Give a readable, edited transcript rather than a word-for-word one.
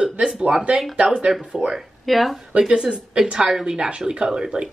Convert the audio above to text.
This blonde thing, that was there before. Yeah. Like, this is entirely naturally colored. Like,